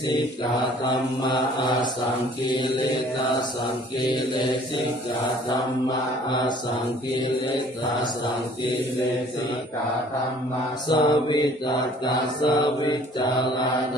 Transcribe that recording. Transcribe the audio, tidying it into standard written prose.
Kilesīkā dhammā asaṅkiliṭṭhasaṅkilesikā dhammā asaṅkiliṭṭhāsaṅkilesikā dhammā savitakkasavicārā